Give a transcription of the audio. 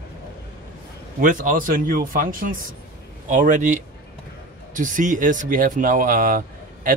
With also new functions already to see is we have now a